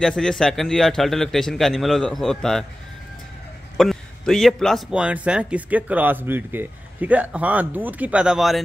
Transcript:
जैसे ये सेकंड या थर्ड लैक्टेशन का एनिमल होता है। और तो ये प्लस पॉइंट्स हैं किसके, क्रॉस ब्रीड के, ठीक है। हाँ, दूध की पैदावार।